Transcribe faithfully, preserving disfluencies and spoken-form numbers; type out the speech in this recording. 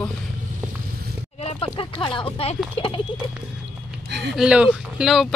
अगर पक्का खड़ा हो पहन के आई। लो लो।